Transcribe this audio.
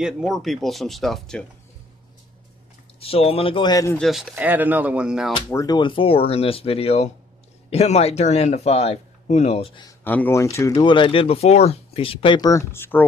Get more people some stuff too. So I'm going to go ahead and just add another one now. We're doing 4 in this video. It might turn into 5. Who knows? I'm going to do what I did before. Piece of paper, scroll.